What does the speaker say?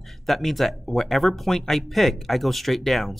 That means that wherever point I pick, I go straight down.